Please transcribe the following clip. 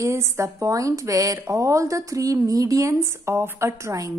Is the point where all the three medians of a triangle.